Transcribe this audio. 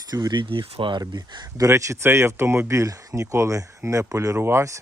В рідній фарбі. До речі, цей автомобіль ніколи не полірувався.